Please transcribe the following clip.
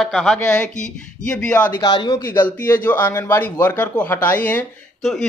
कहा गया है कि ये भी अधिकारियों की गलती है जो आंगनबाड़ी वर्कर को हटाई हैं। तो।